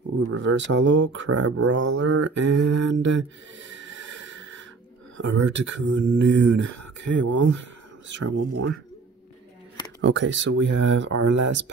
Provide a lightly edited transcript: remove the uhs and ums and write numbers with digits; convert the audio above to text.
Ooh, reverse holo, Crabrawler, and a Articuno. Okay, well, let's try one more. Okay, so we have our last